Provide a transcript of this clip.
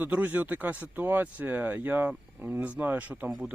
Друзі, така ситуація. Я не знаю, що там буде.